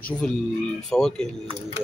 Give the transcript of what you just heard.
شوف الفواكه.